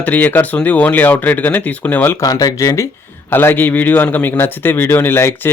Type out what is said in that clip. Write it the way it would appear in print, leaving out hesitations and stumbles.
3 acres ఉంది. Only out రేట్గానే తీసుకునే వాళ్ళు కాంటాక్ట్ చేయండి. అలాగే ఈ వీడియో కనుక మీకు నచ్చితే వీడియోని లైక్ చేయండి.